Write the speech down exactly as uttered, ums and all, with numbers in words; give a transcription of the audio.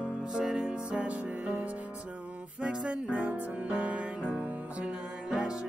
Satin sashes, snowflakes that melt on my nose and eyelashes.